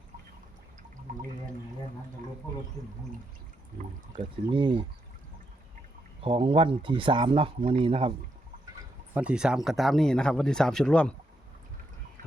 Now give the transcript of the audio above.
เรียนเรียนนั้นจะลบก็ลบขึ้น ก็สิมี ของวันที่3เนาะวันนี้นะครับ วันที่3ก็ตามนี้นะครับ วันที่3ชุดร่วม